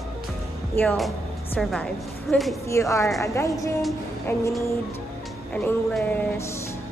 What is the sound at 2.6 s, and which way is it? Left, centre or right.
A woman's voice, centre.